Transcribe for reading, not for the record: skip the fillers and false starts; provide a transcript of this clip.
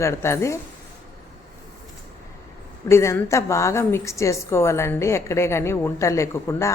కడుతుంది. ఇప్పుడు ఇదంతా బాగా మిక్స్ చేసుకోవాలండి, ఎక్కడే కానీ ఉంటలు లేకుండా.